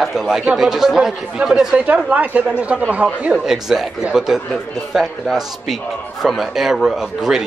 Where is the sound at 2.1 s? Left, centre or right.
Centre.